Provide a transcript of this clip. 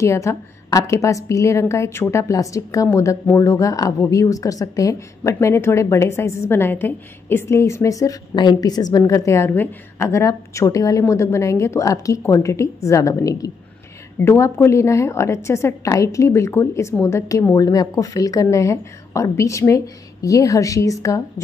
किया था। आपके पास पीले रंग का एक छोटा प्लास्टिक का मोदक मोल्ड होगा, आप वो भी यूज़ कर सकते हैं, बट मैंने थोड़े बड़े साइजेस बनाए थे इसलिए इसमें सिर्फ 9 पीसेस बनकर तैयार हुए। अगर आप छोटे वाले मोदक बनाएंगे तो आपकी क्वांटिटी ज़्यादा बनेगी। डो आपको लेना है और अच्छे से टाइटली बिल्कुल इस मोदक के मोल्ड में आपको फिल करना है और बीच में ये हर्शीज़ का।